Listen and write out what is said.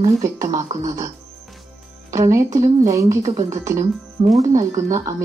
വ്യക്തമാക്കുന്നത്. പ്രണയത്തിലും ലൈംഗിക ബന്ധത്തിനും മൂഡ് നൽകുന്ന.